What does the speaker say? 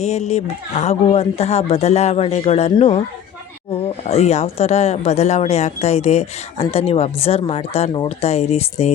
ಮನೆಯಲ್ಲಿ ಆಗುವಂತಹ ಬದಲಾವಣೆಗಳನ್ನು ಯಾವ ಥರ ಬದಲಾವಣೆ ಆಗ್ತಾ ಇದೆ ಅಂತ ನೀವು ಅಬ್ಸರ್ವ್ ಮಾಡ್ತಾ ನೋಡ್ತಾ ಇರಿ ಸ್ನೇಹಿತರೆ.